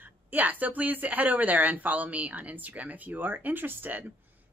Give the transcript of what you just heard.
Yeah, so please head over there and follow me on Instagram if you are interested.